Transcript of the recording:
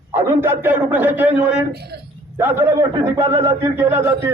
अजून त्यात काही रूपरेषा चेंज होईल, त्या सर्व गोष्टी स्वीकारल्या जातील, केल्या जातील.